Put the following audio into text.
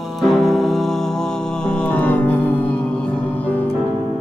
(no speech)